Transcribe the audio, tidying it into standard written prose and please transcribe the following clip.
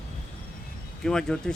किंवा ज्योतिष.